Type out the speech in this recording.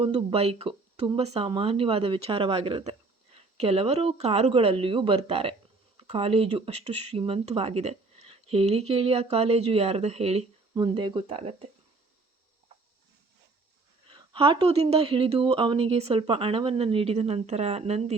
ಒಂದು ಬೈಕು ತುಂಬ ಸಾಮಾನ್ಯವಾದ ವಿಚಾರವಾಗಿರುತ್ತೆ. ಕೆಲವರು ಕಾರುಗಳಲ್ಲಿಯೂ ಬರ್ತಾರೆ. ಕಾಲೇಜು ಅಷ್ಟು ಶ್ರೀಮಂತವಾಗಿದೆ. ಹೇಳಿ ಕೇಳಿ ಆ ಕಾಲೇಜು ಯಾರ್ದು ಹೇಳಿ, ಮುಂದೆ ಗೊತ್ತಾಗತ್ತೆ. ಆಟೋದಿಂದ ಇಳಿದು ಅವನಿಗೆ ಸ್ವಲ್ಪ ಹಣವನ್ನು ನೀಡಿದ ನಂತರ ನಂದಿನಿ.